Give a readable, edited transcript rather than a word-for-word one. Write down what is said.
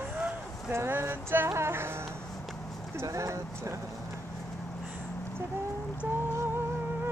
Da, da, da, da, da, da.